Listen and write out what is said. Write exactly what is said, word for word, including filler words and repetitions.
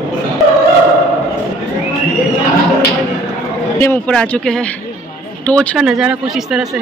हम ऊपर आ चुके हैं। टोच का नज़ारा कुछ इस तरह से।